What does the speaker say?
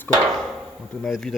No tu nawet widać.